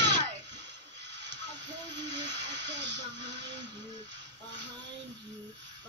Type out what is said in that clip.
I told you this. I said behind you, behind you.